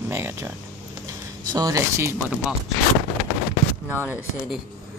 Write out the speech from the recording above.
Megatron. So that's it about the box. Now let's see this.